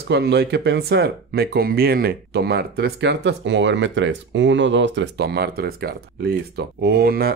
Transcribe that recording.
Cuando hay que pensar, ¿me conviene tomar tres cartas o moverme tres? 1, 2, 3, tomar tres cartas. Listo. Una,